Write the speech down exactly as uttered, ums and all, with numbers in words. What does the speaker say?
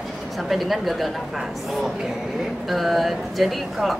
Sampai dengan gagal nafas. Oke. Uh, jadi kalau